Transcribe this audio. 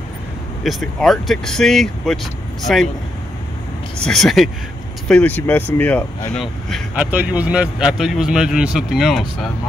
It's the Arctic Sea, which same. Felix, you messing me up. I know. I thought you was measuring something else.